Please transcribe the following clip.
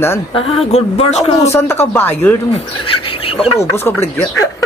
Nan. Ah, gold bars ka. Naubusan ta ka buyer mo. Wala ko naubos ka baligya.